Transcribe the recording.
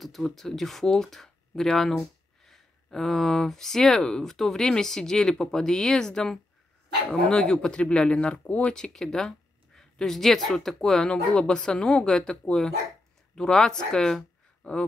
Этот вот дефолт грянул. Все в то время сидели по подъездам, многие употребляли наркотики, да. То есть детство такое, оно было босоногое такое, дурацкое.